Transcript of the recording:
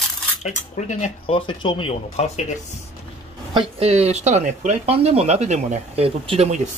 はい、これでね、合わせ調味料の完成です。はい、したらね、フライパンでも鍋でもね、どっちでもいいです。